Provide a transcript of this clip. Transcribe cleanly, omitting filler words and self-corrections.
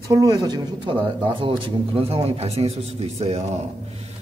선로에서 지금 쇼트가 나서 지금 그런 상황이 발생했을 수도 있어요.